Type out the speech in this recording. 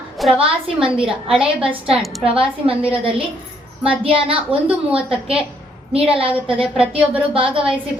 ಪ್ರವಾಸಿ ಮಂದಿರ, ಹಳೆ ಬಸ್ ಸ್ಟ್ಯಾಂಡ್ ಪ್ರವಾಸಿ ಮಂದಿರದಲ್ಲಿ ಮಧ್ಯಾಹ್ನ 1:30ಕ್ಕೆ ನೀಡಲಾಗುತ್ತದೆ. ಪ್ರತಿಯೊಬ್ಬರು ಭಾಗವಹಿಸಿ.